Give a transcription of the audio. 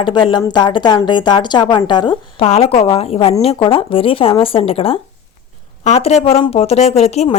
తాటి బెల్లం, తాటి తాండ్రి, తాటి చేప అంటారు, పాలకోవా, ఇవన్నీ కూడా వెరీ ఫేమస్ అండి ఇక్కడ. ఆత్రేయపురం పూతరేకులకి.